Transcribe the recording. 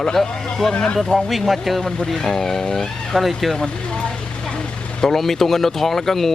แล้วตัวเงินตัวทองวิ่งมาเจอมันพอดี อ๋อ ก็เลยเจอมัน ตกลงมีตัวเงินตัวทองแล้วก็งู